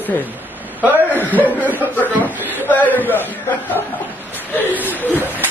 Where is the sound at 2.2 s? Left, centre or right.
Left.